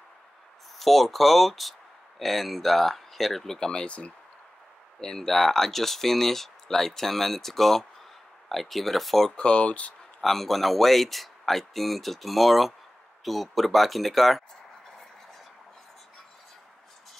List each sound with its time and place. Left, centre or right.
0.7 s speech: centre
3.8 s speech: left
5.0 s speech: centre
9.3 s speech: left
10.2 s speech: centre